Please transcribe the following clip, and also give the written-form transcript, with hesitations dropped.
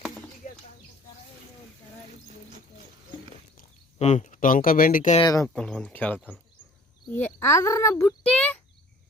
ಟೊಂಕ ಬೆಂಡಿಕಾಯಿ ಅದಂತ ಒಂದು ಕೇಳ್ತಾನ. ಆದ್ರ ನಾ ಬುಟ್ಟಿ.